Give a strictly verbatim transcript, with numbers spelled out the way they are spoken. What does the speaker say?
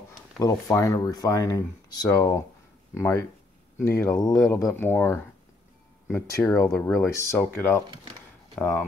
A little finer refining, so might need a little bit more material to really soak it up. Um,